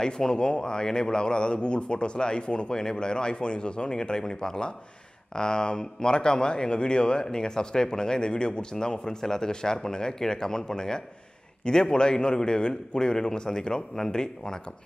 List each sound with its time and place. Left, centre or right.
0.0 s speech: left